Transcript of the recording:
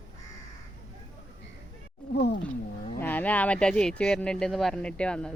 ഞാൻ ആ മറ്റേ ചേച്ചി വരുന്നുണ്ടെന്ന് പറഞ്ഞിട്ട് വന്നത്.